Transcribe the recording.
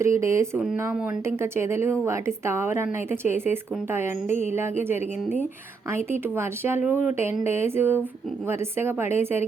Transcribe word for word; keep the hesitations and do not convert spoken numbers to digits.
Three days ఉన్నాము అంటే ఇంకా చెదలు వాటి స్థావరాన్ని అయితే చేసేసుకుంటాయండి. ఇలాగే జరిగింది. అయితే ఇటు వర్షాలు టెన్ డేస్ వరుసగా పడేసరికి.